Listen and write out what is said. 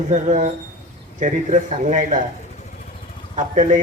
जर चरित्र सांगायला आपल्याला.